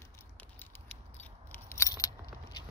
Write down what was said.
(no speech)